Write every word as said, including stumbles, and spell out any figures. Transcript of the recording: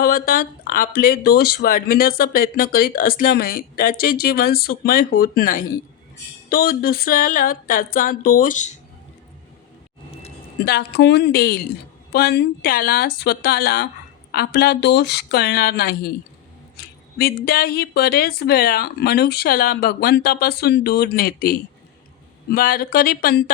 स्वभावतःच आपले दोष वाढविण्याचा प्रयत्न करीत असल्यामुळे त्याचे जीवन सुखमय होत नाही. तो दुसऱ्याला त्याचा दोष दाखवून देईल, पण त्याला स्वतःला आपला दोष कळणार नाही. विद्या ही बरेच वेळा मनुष्याला भगवंतापासून दूर नेते. वारकरी पंथात.